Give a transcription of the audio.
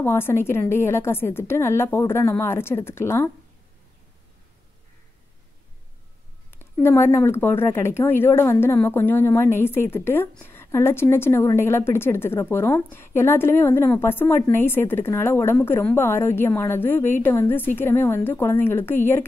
வாசனைக்கு 2 ஏலக்காய் சேர்த்துட்டு நல்லா பவுடராக நம்ம அரைச்சி எடுத்துக்கலாம். இந்த மாதிரி நம்மளுக்கு பவுடராக கிடைக்கும். இதோட வந்து நம்ம கொஞ்சம் கொஞ்சமாக நெய் சேர்த்துட்டு நல்லா சின்ன சின்ன உருண்டைகளாக பிடிச்சு எடுத்துக்கிற போகிறோம். எல்லாத்துலேயுமே வந்து நம்ம பசுமாட்டு நெய் சேர்த்துருக்கனால உடம்புக்கு ரொம்ப ஆரோக்கியமானது. வெயிட்டை வந்து சீக்கிரமே வந்து குழந்தைங்களுக்கு இயற்கை.